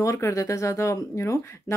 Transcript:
कर देता है, ज़्यादा।